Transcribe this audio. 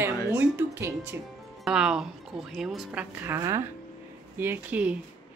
É muito quente. Olha lá, ó, corremos pra cá. E aqui?